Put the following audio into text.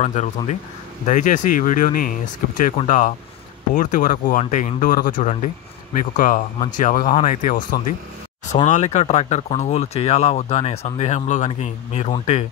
జరుగుతుంది. దయచేసి ఈ వీడియోని స్కిప్ చేయకుండా పూర్తి వరకు అంటే ఎండ్ వరకు చూడండి, మీకు ఒక మంచి అవగాహన అయితే వస్తుంది. సోనాలికా ట్రాక్టర్ కొనుగోలు చేయాలా వద్దా అనే సందేహంలో కనుక మీరు ఉంటే.